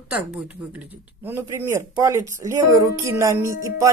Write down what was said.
Так будет выглядеть. Ну, например, палец левой руки на ми и палец.